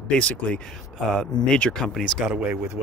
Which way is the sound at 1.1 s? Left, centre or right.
Centre.